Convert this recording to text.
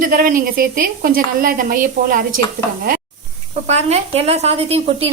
இந்த தடவை நீங்கள் சேர்த்து கொஞ்சம் நல்லா இதை மைய போல் அரைச்சி எடுத்துக்கோங்க. இப்போ பாருங்கள், எல்லா சாதத்தையும் கொட்டி.